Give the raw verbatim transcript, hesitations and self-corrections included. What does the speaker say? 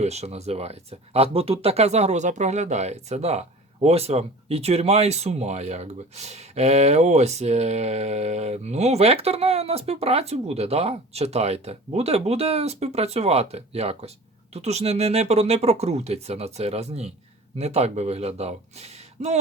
Що називається. А бо тут така загроза проглядається, да. Ось вам і тюрма, і сума, якби. Е, ось, е, ну, вектор на, на співпрацю буде, да, читайте. Буде, буде співпрацювати якось. Тут уж не, не, не, про- не прокрутиться на цей раз, ні. Не так би виглядав. Ну,